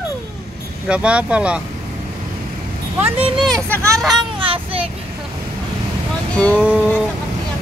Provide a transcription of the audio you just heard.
Nggak apa-apa lah. Mondi nih sekarang asik. Mondi Bu. Seperti yang